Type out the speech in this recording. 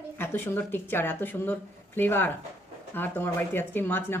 এত সুন্দর টেক্সচার, এত সুন্দর ফ্লেভার, আর তোমার বাড়িতে আজকে মাছ না।